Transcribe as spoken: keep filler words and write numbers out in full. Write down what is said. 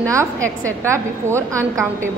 Enough, etcetera before uncountable.